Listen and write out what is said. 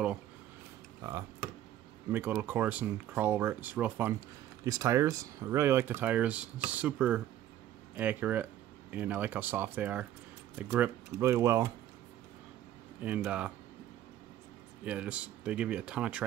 Make a little course and crawl over it. It's real fun. These tires, I really like the tires. Super accurate, and I like how soft they are. They grip really well, and yeah, just they give you a ton of traction.